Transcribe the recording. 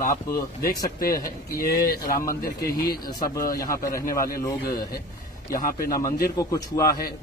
आप देख सकते हैं कि ये राम मंदिर के ही सब यहाँ पे रहने वाले लोग हैं। यहाँ पे ना मंदिर को कुछ हुआ है।